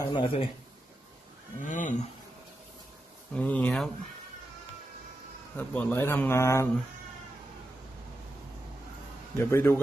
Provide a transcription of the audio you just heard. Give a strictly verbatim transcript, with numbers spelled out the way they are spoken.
หน่อยสิ อืม นี่ครับ สปอตไลท์ทำงาน เดี๋ยวไปดู